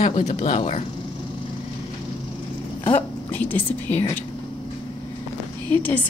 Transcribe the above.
Out with the blower. Oh, he disappeared. He disappeared.